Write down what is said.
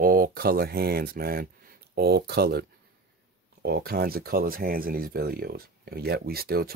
All color hands, man. All colored. All kinds of colors hands in these videos. And yet we still